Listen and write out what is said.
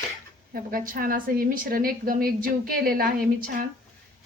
हे बघा, छान असं हे मिश्रण एकदम एकजीव केलेलं आहे मी छान.